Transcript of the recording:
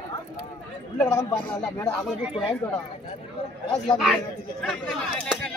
உள்ள கிடக்கான்னு பாருங்க. மேடம் அவங்களுக்கு போய் வாங்கிட்டு வாடா. காசு இல்லாம.